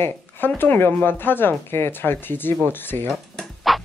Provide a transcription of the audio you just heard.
한쪽 면만 타지 않게 잘 뒤집어 주세요.